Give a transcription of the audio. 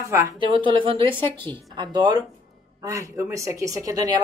Então eu tô levando esse aqui. Adoro. Ai, amo esse aqui. Esse aqui a Daniela